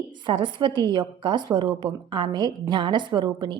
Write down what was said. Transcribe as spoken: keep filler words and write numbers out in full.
సరస్వతి యొక్క స్వరూపం. ఆమె జ్ఞానస్వరూపిణి.